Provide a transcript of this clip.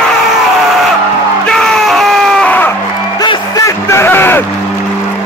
Ja! Ja! Där sitter den!